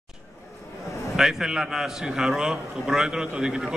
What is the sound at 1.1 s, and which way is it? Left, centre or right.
A man's voice, centre.